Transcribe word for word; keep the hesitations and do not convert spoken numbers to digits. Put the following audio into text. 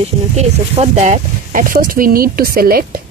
Okay, so for that, at first we need to select.